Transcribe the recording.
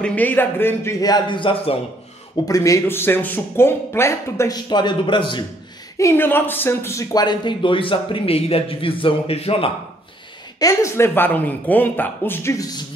Primeira grande realização, o primeiro censo completo da história do Brasil. Em 1942, a primeira divisão regional. Eles levaram em conta os